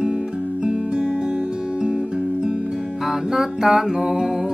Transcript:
あなたの。